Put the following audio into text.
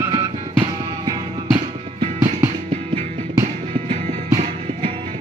(no speech)